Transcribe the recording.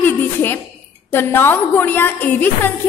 લીધી છે. તો 9 ગુણ્યા એવી સંખ્યા.